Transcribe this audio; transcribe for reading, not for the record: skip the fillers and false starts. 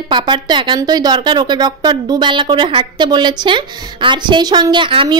পাপার তো একান্তই দরকার, ওকে ডক্টর দুবেলা করে হাঁটতে বলেছে। আর সেই সঙ্গে আমি।